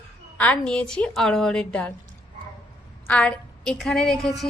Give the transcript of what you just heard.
আর নিয়েছি অড়হরের ডাল। আর এখানে রেখেছি।